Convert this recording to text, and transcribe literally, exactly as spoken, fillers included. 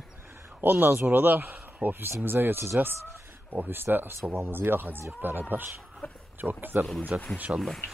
Ondan sonra da ofisimize geçeceğiz. Ofiste sobamızı yakacağız beraber. Çok güzel olacak inşallah.